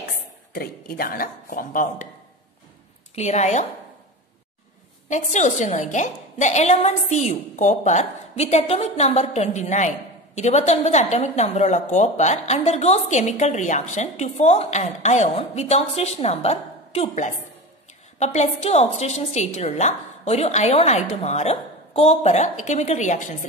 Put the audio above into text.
X3. ഇതാണ് compound. Clear ആയോ? Next question നോക്കിയേ. The element Cu, copper, with atomic number 29, 29 atomic നമ്പറുള്ള copper undergoes chemical reaction to form an ion with oxidation number 2+. അപ്പൊ +2 oxidation സ്റ്റേറ്റിലുള്ള ഒരു ion ആയിട്ട് മാറും copper chemical റിയാക്ഷൻസിൽ.